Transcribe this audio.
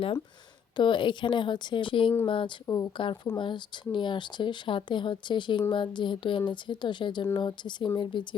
তো এখানে হচ্ছে শিং মাছ ও কার্ফু মাছ নিয়ে আসছে, সাথে হচ্ছে শিং মাছ যেহেতু এনেছে তো সেজন্য হচ্ছে সিমের বিচি।